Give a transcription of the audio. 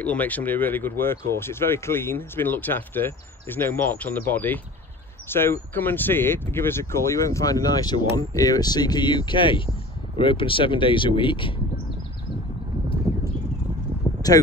It will make somebody a really good workhorse. It's very clean, it's been looked after, there's no marks on the body. So come and see it, give us a call. You won't find a nicer one here at Seeker UK. We're open 7 days a week.